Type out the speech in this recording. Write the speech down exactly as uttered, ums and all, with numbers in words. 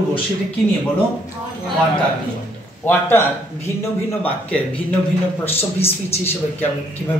সেটা কি নিয়ে বলো? ওয়াটার নিয়ে। ওয়াটার ভিন্ন ভিন্ন বাক্যে ভিন্ন ভিন্ন parts of speech হিসেবে কিভাবে।